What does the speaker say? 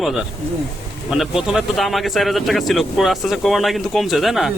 বাজার মানে প্রথমে তো দাম আগে 4000 টাকা ছিল, পরে আস্তে আস্তে কমানো কিন্তু কমছে, তাই না?